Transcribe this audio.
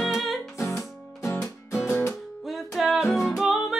Without a